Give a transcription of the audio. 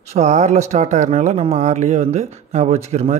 So ஆறில் start ஆகிறனால நம்ம ஆர்லேயே வந்து ஞாபகம் வச்சுக்கிற மாதிரி.